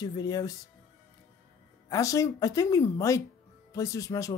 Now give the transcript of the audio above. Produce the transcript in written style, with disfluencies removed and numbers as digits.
Videos. Actually, I think we might play Super Smash Bros.